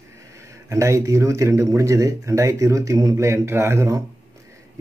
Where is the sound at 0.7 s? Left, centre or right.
Right.